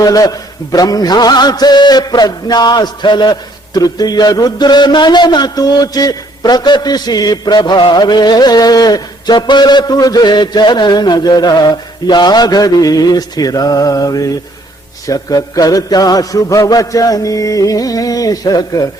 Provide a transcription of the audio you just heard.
ब्रह्म्याचे प्रज्ञास्थल, तृतीय रुद्र नयन तूची प्रकटिसी प्रभावे, चपल तुझे चरण जरा या घरी स्थिरावे. शक करत्या शुभ वचनी, शक.